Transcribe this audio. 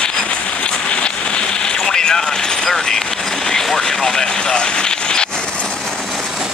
29 and 30 be working on that side.